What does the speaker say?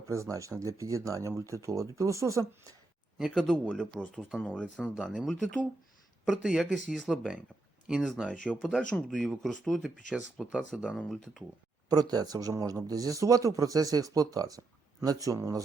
Призначена для під'єднання мультитула до пилососа, яка доволі просто встановлюється на даний мультитул, проте якість її слабенька. І не знаю, чи я в подальшому буду її використовувати під час експлуатації даного мультитула. Проте це вже можна буде з'ясувати в процесі експлуатації. На цьому у нас.